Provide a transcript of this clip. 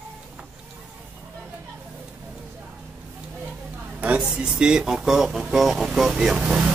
Insistez encore, encore, encore et encore.